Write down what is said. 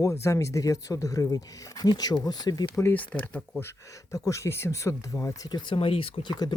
Замість 900 гривень. Нічого собі, поліестер також. Також є 720. Оце Маріско, тільки.